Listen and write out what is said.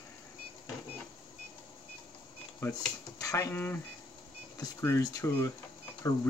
Let's tighten the screws to a